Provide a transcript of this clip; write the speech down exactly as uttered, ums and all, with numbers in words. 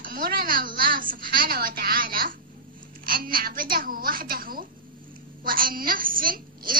يأمرنا الله سبحانه وتعالى أن نعبده وحده وأن نحسن إلى.